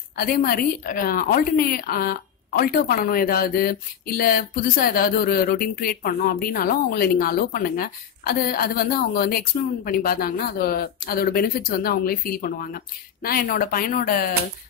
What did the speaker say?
அதே மாதிரி ஆல்டர் பண்ணணும் ஏதாவது, இல்லை புதுசாக ஏதாவது ஒரு ரொட்டீன் க்ரியேட் பண்ணணும் அப்படின்னாலும் அவங்கள நீங்கள் அலோவ் பண்ணுங்க. அது வந்து அவங்க வந்து எக்ஸ்பெரிமெண்ட் பண்ணி பார்த்தாங்கன்னா அதோட பெனிஃபிட்ஸ் வந்து அவங்களே ஃபீல் பண்ணுவாங்க. நான் என்னோட பையனோட